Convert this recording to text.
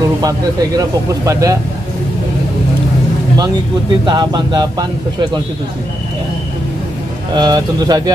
Seluruh partai saya kira fokus pada mengikuti tahapan-tahapan sesuai konstitusi. Tentu saja.